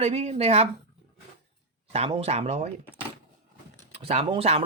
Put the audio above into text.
เลยพี่นะครับ3 องค์ 300 3 องค์